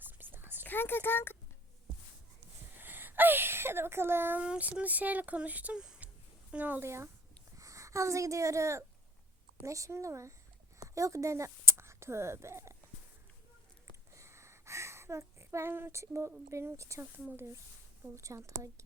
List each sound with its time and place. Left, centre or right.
0.1 s whispering: right
0.6 s speech: left
2.7 s a sound: right
4.4 s speech: centre
5.8 s a sound: centre
6.5 s speech: right
6.8 s speech: right
14.1 s a sound: right
16.5 s speech: right